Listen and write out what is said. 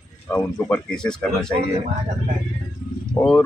उनके ऊपर केसेस करना चाहिए। और।